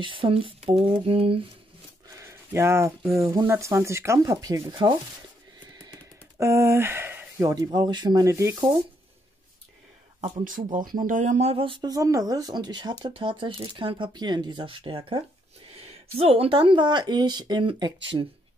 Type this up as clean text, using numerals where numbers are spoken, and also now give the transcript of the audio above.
5 Bogen, ja, 120 Gramm Papier gekauft. Ja, die brauche ich für meine Deko. Ab und zu braucht man da ja mal was Besonderes und ich hatte tatsächlich kein Papier in dieser Stärke. So, und dann war ich im Action.